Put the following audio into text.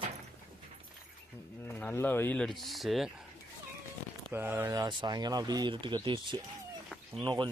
நல்லா வெயில் அடிச்சிச்சு. இப்போ சாயங்காலம் அப்படியே இருட்டு கட்டிடுச்சு. இன்னும் கொஞ்சம்.